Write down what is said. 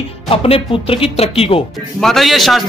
अपने पुत्र की तरक्की को। माता जी, ये शास्त्र।